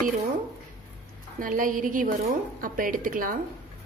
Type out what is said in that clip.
நல்லா இறுகி வரும், அப்போ எடுத்துக்கலாம்.